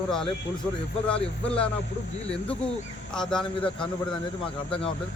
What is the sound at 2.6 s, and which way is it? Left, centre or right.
Speech, centre.